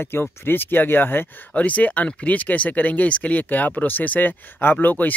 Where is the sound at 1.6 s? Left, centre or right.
Left.